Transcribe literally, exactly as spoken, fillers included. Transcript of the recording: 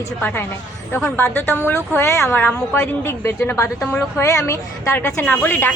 কিছু পাঠায় নাই। তখন বাধ্যতামূলক হয়ে আমার আম্মু কয়দিন দেখবে, এর জন্য বাধ্যতামূলক হয়ে আমি তার কাছে না বলি।